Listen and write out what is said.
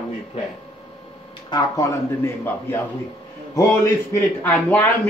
We pray. I call on the name of Yahweh. Holy Spirit, anoint me.